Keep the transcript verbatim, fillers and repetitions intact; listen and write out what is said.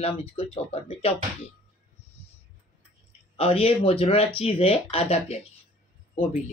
मिर्च को चॉपर में चॉप किए। और ये मोजरोला चीज़ है आधा प्याली, वो भी।